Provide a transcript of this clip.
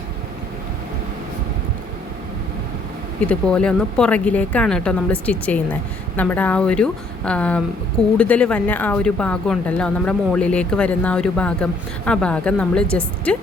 ഇതുപോലെ ഒന്ന് പുറകിലേക്കാണ് കേട്ടോ നമ്മൾ സ്റ്റിച്ച് ചെയ്യുന്നത്. നമ്മുടെ ആ ഒരു കൂടുതൽ വന്ന ആ ഒരു ഭാഗം ഉണ്ടല്ലോ, നമ്മുടെ മുകളിലേക്ക് വരുന്ന ആ ഒരു ഭാഗം, ആ ഭാഗം നമ്മൾ ജസ്റ്റ്